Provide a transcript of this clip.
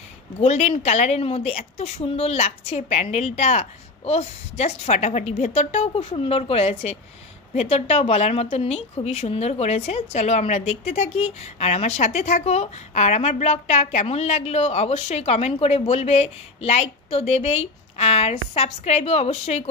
Golden কালারের মধ্যে এত সুন্দর লাগছে প্যান্ডেলটা, ওফ জাস্ট ফাটাফাটি। ভেতরটাও খুব সুন্দর করেছে, ভেতরটাও বলার মতন নেই, খুবই সুন্দর করেছে। চলো আমরা দেখতে থাকি আর আমার সাথে থাকো। আর আমার ব্লগটা কেমন লাগলো অবশ্যই কমেন্ট করে বলবে, লাইক তো দেবেই, আর সাবস্ক্রাইবও অবশ্যই।